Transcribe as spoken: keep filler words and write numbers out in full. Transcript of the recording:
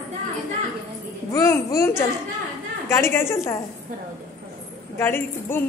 Boom boom चल, गाड़ी कैसे चलता है? गाड़ी बूम।